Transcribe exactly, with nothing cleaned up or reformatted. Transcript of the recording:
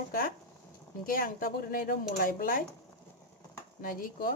Ka hingke ang tabuk rinai ro mulai belai naidi ko.